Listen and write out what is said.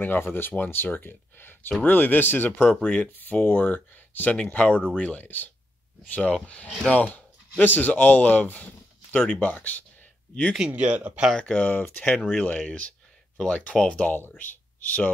Off of this one circuit. So really this is appropriate for sending power to relays. So now this is all of 30 bucks. You can get a pack of 10 relays for like $12. So